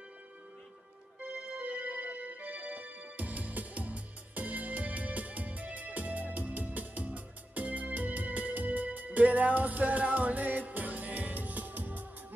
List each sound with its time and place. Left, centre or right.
1.3 s music: right